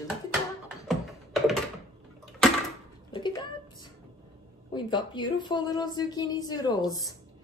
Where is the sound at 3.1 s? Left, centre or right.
Centre.